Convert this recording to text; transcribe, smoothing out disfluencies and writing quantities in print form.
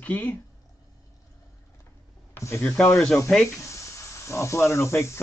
Key. If your color is opaque, well, I'll pull out an opaque